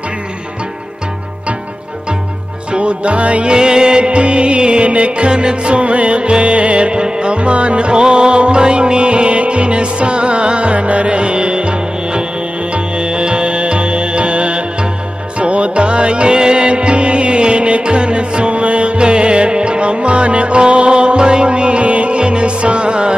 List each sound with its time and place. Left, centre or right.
2.7 s music: right
3.5 s music: right